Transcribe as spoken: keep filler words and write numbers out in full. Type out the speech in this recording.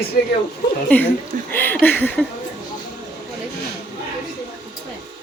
কেউ।